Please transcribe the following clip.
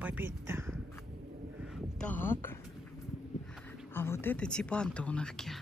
Попеть-то. Так. А вот это типа Антоновки.